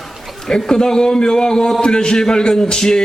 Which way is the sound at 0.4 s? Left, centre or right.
Left.